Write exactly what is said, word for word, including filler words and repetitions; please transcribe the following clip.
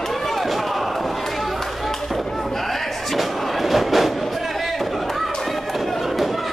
Now that's